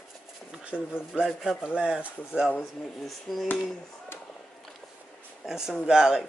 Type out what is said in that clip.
I should have put black pepper last because it always makes me sneeze. And some garlic.